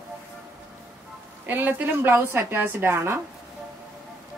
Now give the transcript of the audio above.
എല്ലാത്തിലും blouse attached ആണ്.